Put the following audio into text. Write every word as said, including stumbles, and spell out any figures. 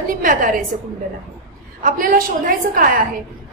निम्म्या तारेचं कुंडल आहे. आपल्याला शोधायचं काय आहे?